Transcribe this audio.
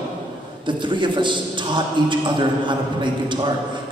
The three of us taught each other how to play guitar.